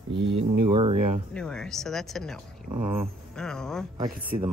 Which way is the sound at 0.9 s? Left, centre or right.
Right.